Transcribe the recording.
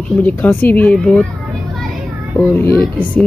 मुझे खांसी भी है बहुत। और ये किसी।